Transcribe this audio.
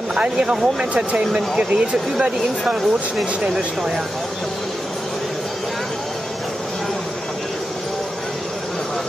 All ihre Home-Entertainment-Geräte über die Infrarotschnittstelle steuern.